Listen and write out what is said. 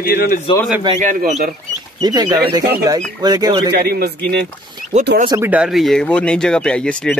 इन्होंने जोर से फेंका इनको अंदर। नहीं फेंका, वो देखें गाइस, वो देखें, वो बेचारी मस्कीने। वो थोड़ा सा भी डर रही है, वो नई जगह पे आई है इसलिए।